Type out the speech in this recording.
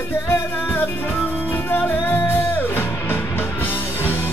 てなくなれ。